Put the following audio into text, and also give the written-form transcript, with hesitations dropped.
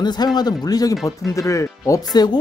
사용하던 물리적인 버튼들을 없애고.